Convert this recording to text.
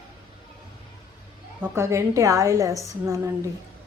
ఒక గంట ఆయిల్ వేస్తున్నానండి.